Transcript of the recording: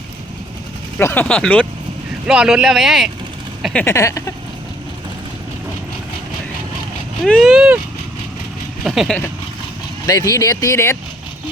ล้อหลุด ล้อหลุดแล้วไหมไอ้ ได้ทีเด็ดทีเด็ด